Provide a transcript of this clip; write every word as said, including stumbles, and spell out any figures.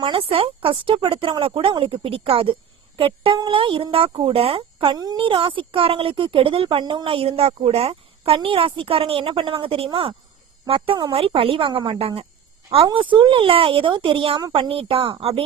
மனசை கஷ்டப்படுத்துறவங்கள கூட உங்களுக்கு பிடிக்காது. கெட்டவங்களா இருந்தா கூட, கன்னி ராசிக்காரங்களுக்கு கெடுதல் பண்ணவங்களா இருந்தா கூட, கன்னி ராசிக்காரங்க என்ன பண்ணுவாங்க தெரியுமா? மத்தவங்க மாதிரி பழி வாங்க மாட்டாங்க. அவங்க சூழ்நிலை ஏதோ தெரியாம பண்ணிட்டான் அப்படின்னு.